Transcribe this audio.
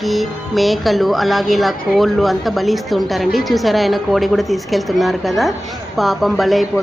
మేకలు అలాగే ఇలా కోళ్ళు అంతా బలి ఇస్తూ ఉంటారండి. చూసారా, ఆయన కోడి కూడా తీసుకెళ్తున్నారు కదా, పాపం బలి.